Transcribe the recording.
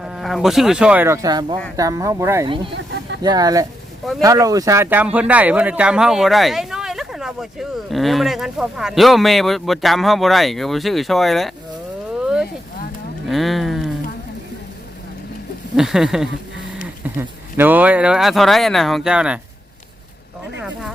บ่ซื้อซอยดอกซะบ่จำเฮาบ่ได้นี่อย่าแหละ ถ้าเราอุตส่าห์จำเพิ่นได้เพิ่นน่ะจำเฮาบ่ได้ ได้น้อยแล้วคันว่าบ่ชื่อยังบ่ได้เงินพอพัน โยเมบ่จำเฮาบ่ได้ก็บ่ซื้อซอยแหล้ว เออสิ อืม โดยเอาเท่าไรอันน่ะของเจ้าน่ะ ของ5,000